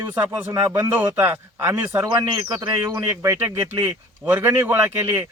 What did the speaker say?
दिवसापासून हा बंद होता. आम्ही सर्वांनी एकत्र येऊन एक बैठक घेतली, वर्गणी गोळा केली.